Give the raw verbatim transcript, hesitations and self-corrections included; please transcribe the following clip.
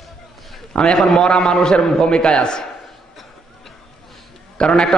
আমি এখন মরা মানুষের ভূমিকায় আছি, কারণ একটা।